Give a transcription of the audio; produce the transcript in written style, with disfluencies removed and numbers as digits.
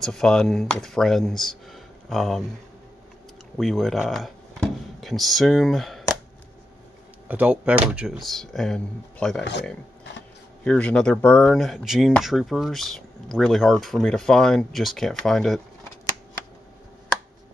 Of fun with friends. We would consume adult beverages and play that game. Here's another burn, Gene Troopers. Really hard for me to find, just can't find it.